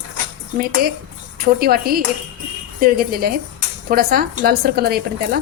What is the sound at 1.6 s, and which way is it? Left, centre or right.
A woman's voice, centre.